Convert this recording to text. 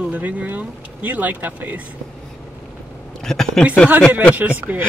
Living room. You like that place. We still have the adventurous spirit.